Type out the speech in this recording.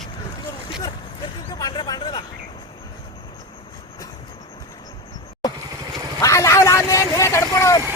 हा, लाव लाव, ने ने धडपडून.